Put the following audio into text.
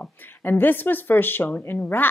And this was first shown in rats.